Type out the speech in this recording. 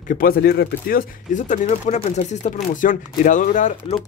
Que pueda salir repetidos. Y eso también me pone a pensar si esta promoción irá a durar lo